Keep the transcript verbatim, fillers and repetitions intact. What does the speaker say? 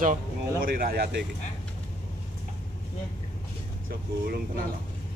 Ngori rakyat iki. Iso gulung tenan.